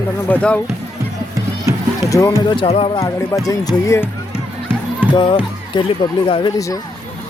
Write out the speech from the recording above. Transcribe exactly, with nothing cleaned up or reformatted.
તમને બતાવું. તો જુઓ મિત્રો, ચાલો આપણે આગળ બાદ જઈને જોઈએ તો કેટલી પબ્લિક આવેલી છે.